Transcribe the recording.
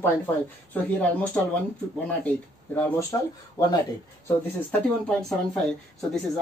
5. So here almost all 108. Here almost all 108. So this is 31.75. So this is